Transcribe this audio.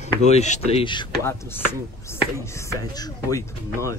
2, 3, 4, 5, 6, 7, 8, 9.